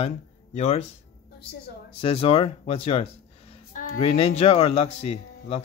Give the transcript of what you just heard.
Yours? Scizor. Scizor? What's yours? Greninja or Luxio?